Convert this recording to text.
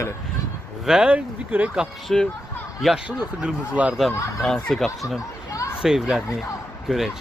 Və indi görək qapıçı yaşıl yoxsa qırmızılardan hansı qapıçının seyvlərini görəcəyik.